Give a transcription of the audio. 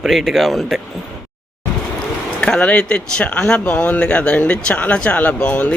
సపరేట్గా ఉంటాయి. కలర్ అయితే చాలా బాగుంది కదండి, చాలా చాలా బాగుంది.